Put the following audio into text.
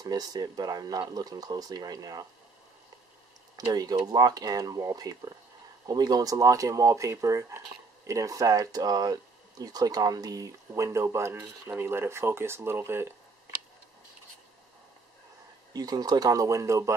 Missed it, but I'm not looking closely right now. There you go, lock and wallpaper. When we go into lock and wallpaper, it in fact, you click on the window button. Let me let it focus a little bit. You can click on the window button.